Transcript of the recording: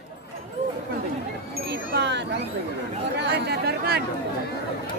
Kipan. Ora.